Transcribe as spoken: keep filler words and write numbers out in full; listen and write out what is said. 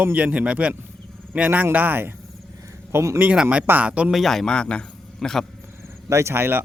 ร่มเย็นเห็นไหมเพื่อน เนี่ยนั่งได้ ผมนี่ขนาดไม้ป่าต้นไม่ใหญ่มากนะนะครับ ได้ใช้แล้ว